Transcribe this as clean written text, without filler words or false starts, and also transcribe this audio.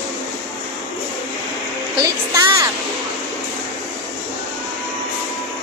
Klik start.